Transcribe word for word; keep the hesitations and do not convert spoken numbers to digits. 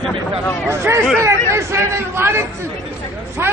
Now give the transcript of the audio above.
Şeysene, Nevşehir'e mübarek etsin.